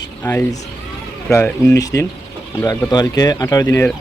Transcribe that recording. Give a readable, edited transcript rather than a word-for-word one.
আইজ প্রায় 19 দিন। আমরা গতকালকে 18 দিনের।